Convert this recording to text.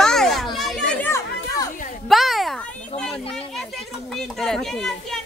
Vaya. Vaya. Espérate.